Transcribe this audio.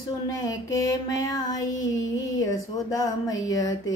सुन के मैं आई यशोदा मैया।